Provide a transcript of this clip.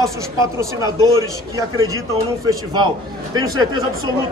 Nossos patrocinadores que acreditam no festival. Tenho certeza absoluta.